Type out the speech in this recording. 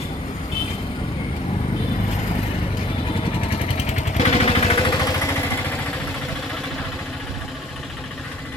(no speech)